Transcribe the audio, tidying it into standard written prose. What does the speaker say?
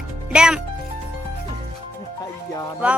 Dam.